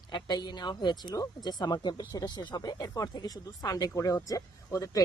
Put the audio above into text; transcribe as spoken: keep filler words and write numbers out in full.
একটা ইয়ে নেওয়া হয়েছিল যে সামার ক্যাম্পের, সেটা শেষ হবে। এরপর থেকে শুধু সানডে করে হচ্ছে ওদের।